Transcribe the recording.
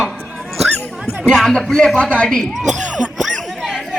நீ அந்த பிள்ளைய பார்த்து அடி.